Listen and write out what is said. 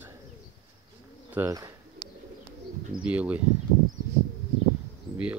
Так, белый. Белый.